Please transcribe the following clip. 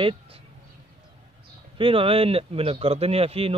في نوعين من الجاردينيا، في.